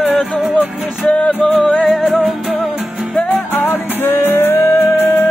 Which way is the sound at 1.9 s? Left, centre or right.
Centre.